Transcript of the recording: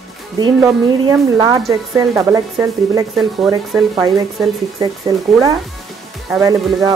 దీనిలో medium, large, XL, double XL, triple XL, 4XL, 5XL, 6XL కూడా అవైలబుల్గా.